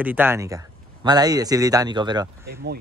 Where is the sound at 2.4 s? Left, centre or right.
Right.